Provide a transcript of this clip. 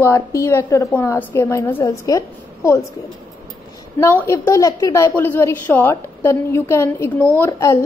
RP vector upon R square minus L square whole square. Now if the electric dipole is very short, then you can ignore L.